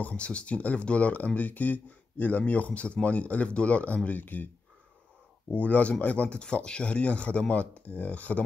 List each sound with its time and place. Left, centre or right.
0.0 s speech: left
5.5 s speech: left